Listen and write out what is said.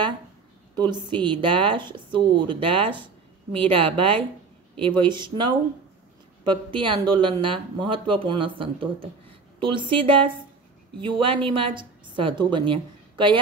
તુલસીદાસ, સૂરદાસ, મીરાબાઈ એ વૈષ્ણવ ભક્તિ આંદોલનના મહત્વપૂર્ણ સંતો હતા. તુલસીદાસ યુવાનીમાં જ સાધુ બન્યા. કયા?